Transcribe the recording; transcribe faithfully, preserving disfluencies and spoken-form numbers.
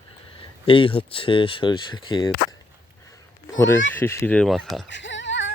এই হচ্ছে সরিষা ক্ষেত, ভোরের শিশিরে মাখা।